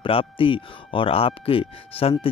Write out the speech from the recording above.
प्राप्ति और आपके संत।